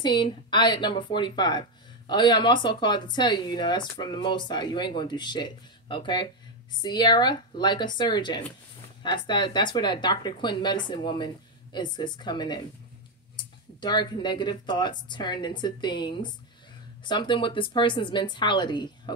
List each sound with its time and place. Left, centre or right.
0.0 s speech: centre
13.7 s speech: centre